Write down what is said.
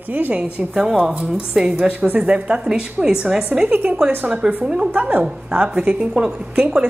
Aqui, gente, então, ó, não sei, eu acho que vocês devem estar tristes com isso, né? Se bem que quem coleciona perfume não tá não, tá? Porque quem coleciona